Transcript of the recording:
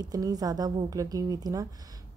इतनी ज़्यादा भूख लगी हुई थी ना।